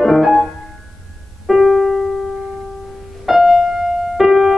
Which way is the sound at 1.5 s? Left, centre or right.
Centre.